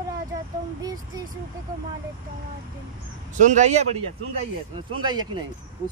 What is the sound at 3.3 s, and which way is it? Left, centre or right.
Speech, right.